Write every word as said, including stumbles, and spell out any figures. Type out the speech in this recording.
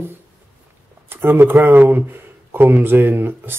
And the crown comes in.